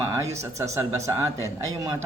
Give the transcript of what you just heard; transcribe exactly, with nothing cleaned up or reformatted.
Maayos at sasalba sa atin ay yung mga